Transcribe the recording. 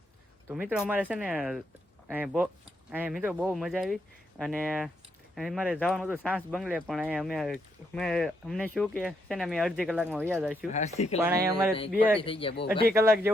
તો મિત્રો, અમારે છે ને અહીંયા મિત્રો બહુ મજા આવી અને અહીં મારે જવાનું હતું સાસ બંગલે, પણ અહીંયા અમને શું કે છે ને અમે અડધી કલાકમાં વયા જઈશું, પણ અહીંયા અમારે 2-2.5 કલાક જેવું.